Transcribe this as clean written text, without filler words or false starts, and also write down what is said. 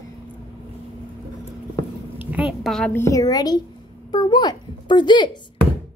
Alright, Bob, you ready? For what? For this!